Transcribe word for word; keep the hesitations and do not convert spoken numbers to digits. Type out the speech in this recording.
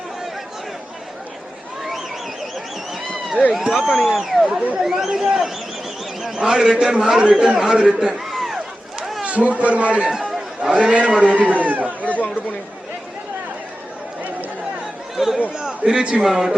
மாடு ரிட்டன், மாடு ரிட்டன், மாடு ரிட்டன். சூப்பர் மாடுங்க, அருமையான மாடு வெற்றி பெற்றிருப்பான். திருச்சி மாவட்டம்.